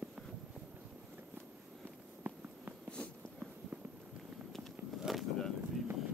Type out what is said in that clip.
Da hast du deine 7.